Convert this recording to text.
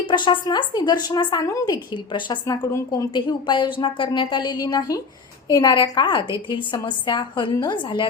प्रशासनास निदर्शनास आणून देखील प्रशासनाकडून कोणतीही उपाययोजना करण्यात आलेली नाही. येणाऱ्या काळात येथील समस्या हल न झाल्यास.